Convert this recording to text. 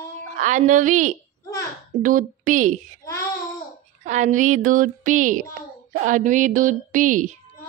अन्वी, दूध पी. अन्वी, दूध पी. अन्वी, दूध पी.